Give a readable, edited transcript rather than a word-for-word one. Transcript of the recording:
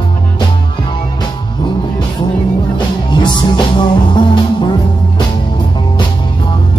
Moving forward, using all my breath.